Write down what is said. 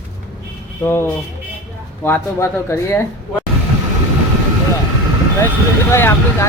તો વાતો બાતો કરીએ. ભાઈ સુરેશભાઈ, આપણી.